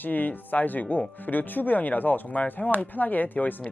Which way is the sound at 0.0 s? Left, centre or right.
Left.